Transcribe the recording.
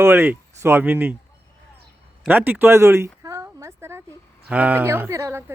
जवळ आहे स्वामिनी राहती का तुझ्या जोळी? हो, मस्त राहते. हा. घेऊन फिरावं लागतं.